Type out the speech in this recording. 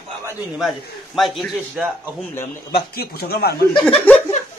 ꯄꯥꯏꯗꯣꯏꯅꯤ ꯃꯥꯁꯦ꯫ ꯃꯥꯏ ꯀꯦꯛꯁꯦ ꯁꯤꯗ ꯑꯍꯨꯝ ꯂꯩꯔꯝꯅꯤ꯫ ꯕꯥ, ꯀꯦꯛ ꯄꯨꯁꯟꯈ꯭ꯔ ꯃꯥꯜꯂꯦ ꯃꯅꯨꯡꯗ꯫